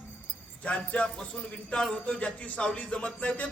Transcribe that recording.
ज्यांच्यापासून विंटाळ होतो, ज्याची सावली जमत नाही ते.